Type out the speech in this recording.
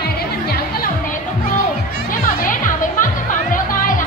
Để mình nhận cái lồng đèn trung thu. Nếu mà bé nào bị mất cái vòng đeo tay là.